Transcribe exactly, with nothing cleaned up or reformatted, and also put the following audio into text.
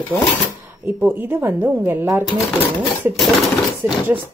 இப்போ இது வந்து உங்கள் எல்லாருக்குமே தெரியும், சிட்ரஸ் சிட்ரஸ்.